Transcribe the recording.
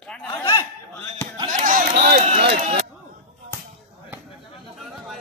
Right.